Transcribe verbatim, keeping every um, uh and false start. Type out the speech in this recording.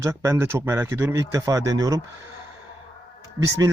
Ben de çok merak ediyorum. İlk defa deniyorum. Bismillah.